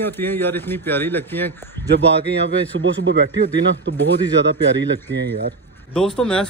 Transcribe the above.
होती हैं यार, इतनी प्यारी लगती हैं। जब आके यहाँ पे सुबह सुबह बैठी होती है ना तो बहुत ही ज़्यादा प्यारी लगती हैं यार। दोस्तों मैं।